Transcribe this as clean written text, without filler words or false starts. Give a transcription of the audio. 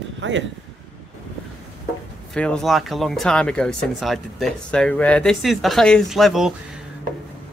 Hiya. Feels like a long time ago since I did this. So this is the highest level.